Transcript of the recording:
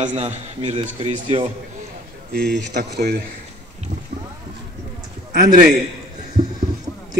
Kazna, Mirda iskoristio i tako to ide. Andrej, ti.